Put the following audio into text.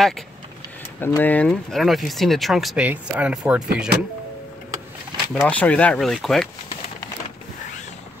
And then, I don't know if you've seen the trunk space on a Ford Fusion, but I'll show you that really quick.